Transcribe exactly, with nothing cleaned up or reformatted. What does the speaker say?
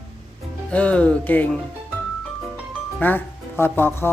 เออ เก่ง นะถอดปลอกคอ